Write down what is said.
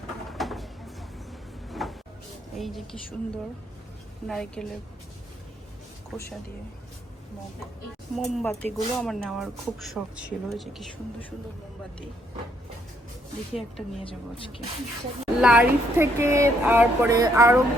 এই যে কি সুন্দর নারকেলের খোসা দিয়ে মগ। মোমবাতিগুলো আমার নেওয়ার খুব শখ ছিল। এই যে কি সুন্দর সুন্দর মোমবাতি, দেখি একটা নিয়ে যাবো আজকে। লারিফ থেকে তারপরে আরব।